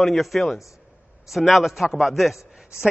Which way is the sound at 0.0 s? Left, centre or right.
Centre.